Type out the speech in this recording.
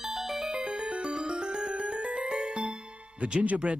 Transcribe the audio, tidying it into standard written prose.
The gingerbread